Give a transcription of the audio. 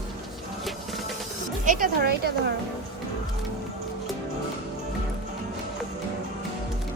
এটা ধরো, এটা ধরো।